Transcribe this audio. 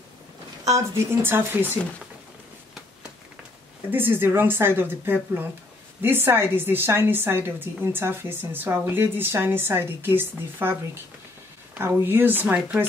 Add the interfacing. This is the wrong side of the peplum. This side is the shiny side of the interfacing, so I will lay this shiny side against the fabric. I will use my press.